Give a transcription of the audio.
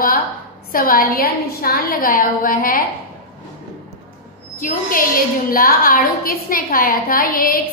सवालिया निशान लगाया हुआ है, क्योंकि ये जुमला आड़ू किसने खाया था ये एक।